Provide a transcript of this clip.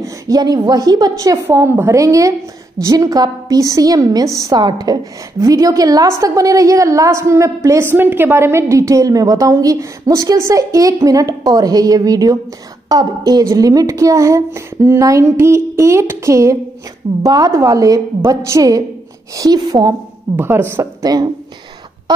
यानी वही बच्चे फॉर्म भरेंगे जिनका पीसीएम में 60 है। वीडियो के लास्ट तक बने रहिएगा, लास्ट में मैं प्लेसमेंट के बारे में डिटेल में बताऊंगी। मुश्किल से 1 मिनट और है ये वीडियो। अब एज लिमिट क्या है? 98 के बाद वाले बच्चे ही फॉर्म भर सकते हैं।